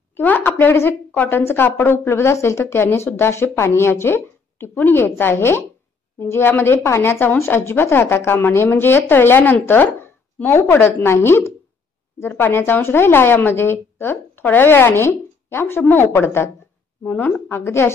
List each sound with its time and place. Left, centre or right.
0.1 s a woman's voice: left